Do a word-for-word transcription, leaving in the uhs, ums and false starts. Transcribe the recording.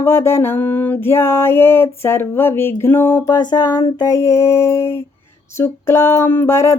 వదనం ధ్యాయేత్ సర్వవిఘ్నోపశాంతయే. శుక్లాంబర.